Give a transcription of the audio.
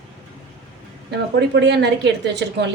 நம்ம பொடி பொடியாக நறுக்கி எடுத்து வச்சுருக்கோம்.